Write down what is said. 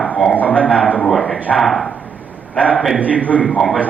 ของสำนักงานตำรวจแห่งชาติ และเป็นที่พึ่งของประชา